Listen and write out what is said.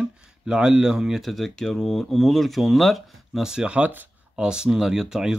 لَعَلَّهُمْ يَتَذَكَّرُونَ. Umulur ki onlar nasihat alsınlar.